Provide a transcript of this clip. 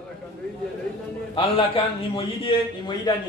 Allah kan himo yiɗi en, himo yiɗani.